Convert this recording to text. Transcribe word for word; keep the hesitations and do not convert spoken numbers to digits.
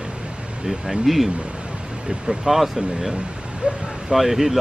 ඒ හැඟීම, ඒ ප්‍රකාශනය සහ එහි.